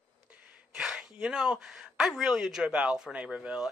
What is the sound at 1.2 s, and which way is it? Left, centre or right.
Speech, centre.